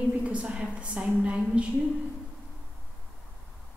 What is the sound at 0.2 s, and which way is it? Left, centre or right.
A woman's voice, centre.